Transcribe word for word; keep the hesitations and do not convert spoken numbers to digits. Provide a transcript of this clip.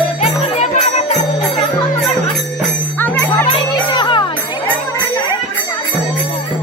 আমরা সবাই নিতে হয়।